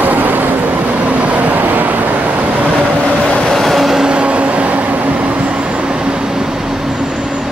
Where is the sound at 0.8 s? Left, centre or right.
Right.